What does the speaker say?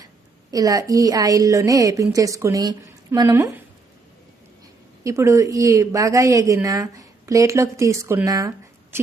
ఇలా ఈ ఆయిల్లోనే వేపించేసుకుని మనము ఇప్పుడు ఈ బాగా వేగిన ప్లేట్లోకి తీసుకున్న.